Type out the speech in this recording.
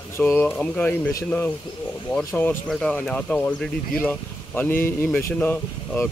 So आमकां ही मशिनां वर्सां वर्स मेळटा आनी आतां ऑलरेडी दिलां आनी ही मशिनां.